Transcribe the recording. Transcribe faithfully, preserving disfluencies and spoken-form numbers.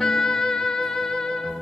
(no speech)